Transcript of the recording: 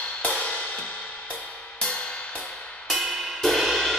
(no speech)